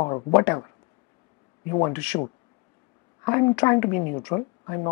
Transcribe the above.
Or whatever you want to shoot. I'm trying to be neutral. I'm